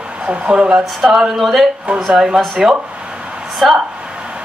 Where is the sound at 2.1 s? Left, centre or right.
Centre.